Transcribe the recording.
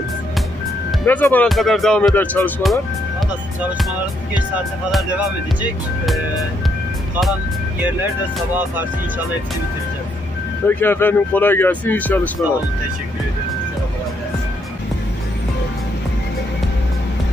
Ne zamana kadar devam eder çalışmalar? Valla çalışmalarımız geç saate kadar devam edecek. Kalan yerler de sabaha karşı inşallah hepsini bitireceğiz. Peki efendim, kolay gelsin, iyi çalışmalar. Sağ olun, teşekkür ediyorum. Size kolay gelsin.